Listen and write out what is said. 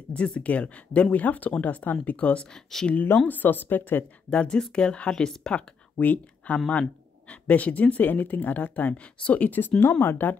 This girl, then we have to understand, because she long suspected that this girl had a spark with her man, but she didn't say anything at that time. So it is normal that